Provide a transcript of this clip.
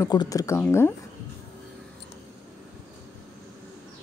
கொடுத்துருக்காங்க.